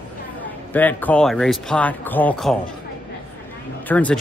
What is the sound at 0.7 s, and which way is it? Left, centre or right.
Speech, centre.